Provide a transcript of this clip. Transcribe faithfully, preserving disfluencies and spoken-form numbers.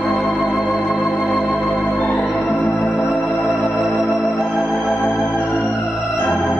(no speech)